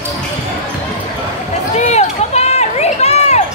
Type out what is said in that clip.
Steal! Come on! Rebound!